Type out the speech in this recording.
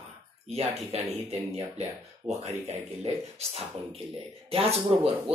या ठिकाणीही त्यांनी आपल्या वखारी काय केले आहेत, स्थापन केले आहेत. त्याचबरोबर.